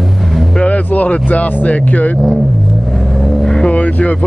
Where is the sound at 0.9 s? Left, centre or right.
Left.